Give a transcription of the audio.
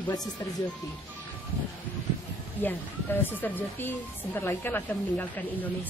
Buat Suster Jyoti. Ya, Suster Jyoti sebentar lagi kan akan meninggalkan Indonesia.